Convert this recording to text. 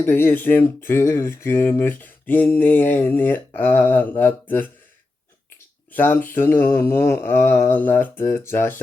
Bizim türkümüz dinleyeni ağlattı. Samsun'umu ağlattı.